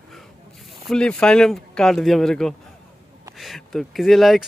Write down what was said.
Fully final काट दिया मेरे को। तो किसी लाइक।